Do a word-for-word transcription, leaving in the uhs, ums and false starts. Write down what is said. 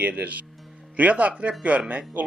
Gelir. Rüyada akrep görmek,